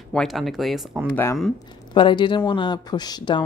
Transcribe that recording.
white underglaze on them. But I didn't want to push down